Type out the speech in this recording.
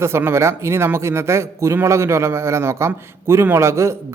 സ്വർണ്ണവില. ഇനി നമുക്ക് ഇന്നത്തെ കുരുമുളകിന്റെ വില നോക്കാം. കുരുമുളക്.